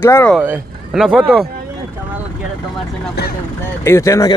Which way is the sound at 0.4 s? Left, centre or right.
Centre.